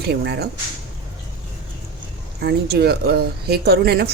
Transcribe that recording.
ठेवणार आहोत. आणि जे हे करून आहे ना.